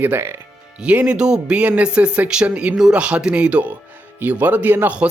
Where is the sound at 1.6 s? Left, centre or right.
Right.